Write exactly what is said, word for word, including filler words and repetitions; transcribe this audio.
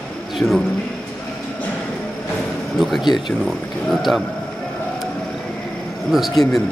Чиновники. Ну, какие чиновники? Ну, там, ну, з ким він.